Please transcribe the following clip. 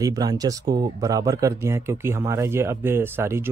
Branches को बराबर कर दिए हैं, क्योंकि हमारा ये अब सारी जो।